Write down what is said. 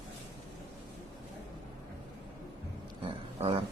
เรา